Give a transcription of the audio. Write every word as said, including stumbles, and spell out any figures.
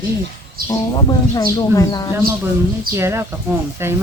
นี่ โอ้มาเบิ่งให้ลูกให้หลาน แล้วมาเบิ่งไม่เชียร์แล้วก็ห้องใส่